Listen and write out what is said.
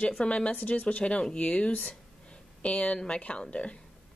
For my messages, which I don't use, and my calendar.